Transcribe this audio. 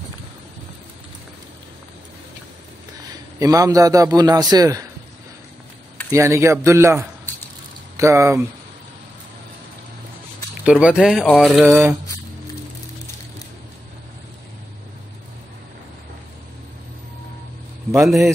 इमामज़ादा अबू नासिर यानी कि अब्दुल्ला का तुरबत है और बंद है।